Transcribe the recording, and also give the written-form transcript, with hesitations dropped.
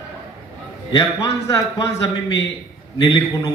Ya kwanza mimi nilikunung'unikia.